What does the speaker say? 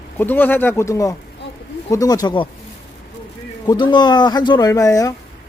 고등어 사자, 고등어. 고등어 저거. 고등어 한 손 얼마예요?